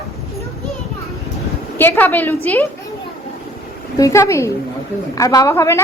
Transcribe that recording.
কে খাবে লুচি? তুই খাবি? আর বাবা খাবে না?